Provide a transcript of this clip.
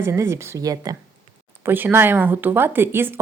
Не зіпсуєте. Починаємо готувати із